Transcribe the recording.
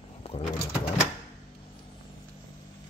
Ukurannya udah kelar.